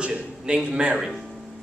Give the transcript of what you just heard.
Named Mary.